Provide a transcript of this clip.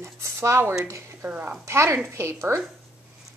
Flowered or patterned paper.